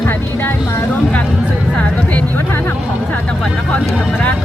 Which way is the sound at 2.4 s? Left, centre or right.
Left.